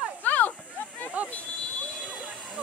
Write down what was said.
Go!